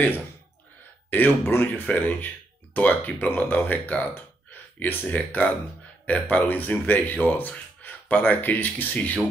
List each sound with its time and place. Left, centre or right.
1.1 s speech: left